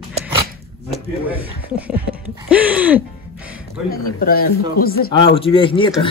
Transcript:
Неправильно, козырь. А, у тебя их нет?